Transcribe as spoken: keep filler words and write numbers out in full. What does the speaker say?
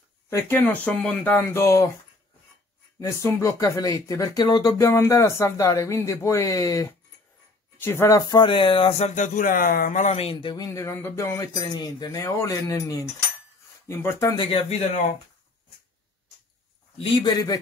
Perché non sto montando nessun bloccafiletti? Perché lo dobbiamo andare a saldare, quindi poi ci farà fare la saldatura malamente, quindi non dobbiamo mettere niente, né olio né niente. L'importante è che avvitano liberi.